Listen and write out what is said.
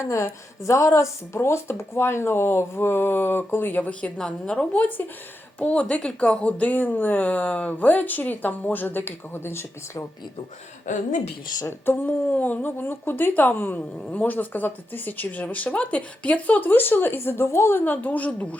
Мене зараз просто буквально коли я вихідна, не на роботі, по декілька годин ввечері, там може декілька годин ще після обіду, не більше. Тому ну куди там, можна сказати, тисячі вже вишивати. 500 вишила і задоволена дуже-дуже.